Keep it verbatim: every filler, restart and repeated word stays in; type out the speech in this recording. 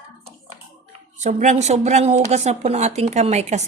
Sobrang sobrang hugas na po ng ating kamay kasi.